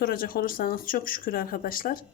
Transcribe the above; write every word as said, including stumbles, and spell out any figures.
Soracak olursanız çok şükür arkadaşlar.